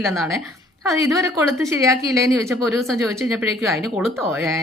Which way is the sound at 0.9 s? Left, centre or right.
Centre.